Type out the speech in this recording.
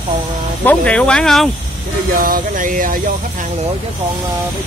4 triệu bán không? Chứ bây giờ cái này do khách hàng lựa chứ còn.